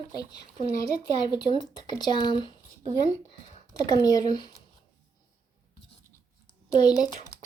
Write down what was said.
Unutmayın. Bunları da diğer videomda takacağım. Bugün takamıyorum. Böyle çok.